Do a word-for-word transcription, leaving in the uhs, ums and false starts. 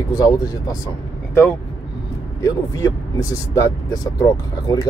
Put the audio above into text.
Que usar outra digitação. Então, eu não via necessidade dessa troca. A congregação.